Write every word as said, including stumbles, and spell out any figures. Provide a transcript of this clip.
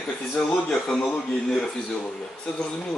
Фізіологія, хронологія і нейрофізіологія. Все зрозуміло?